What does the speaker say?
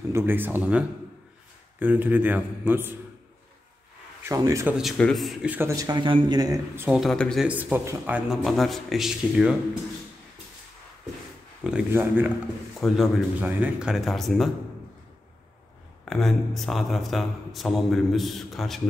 Dubleks alanı. Görüntülü diyaframımız. Şu anda üst kata çıkıyoruz. Üst kata çıkarken yine sol tarafta bize spot aydınlatmalar eşlik ediyor. Burada güzel bir koridor bölümümüz var yine kare tarzında. Hemen sağ tarafta salon bölümümüz. Karşımızda.